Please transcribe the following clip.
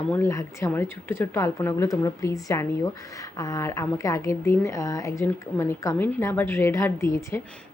কেমন লাগছে আমার এই ছোট্ট ছোট্ট আলপনাগুলো তোমরা প্লিজ জানিও। আর আমাকে আগের দিন একজন মানে কমেন্ট না but red heart দিয়েছে।